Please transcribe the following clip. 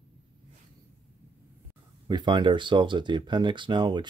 We find ourselves at the appendix now, which